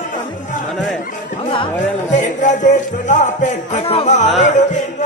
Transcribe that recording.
ఇంద్రజిత్తు నా పెద్ద కుమారుడు.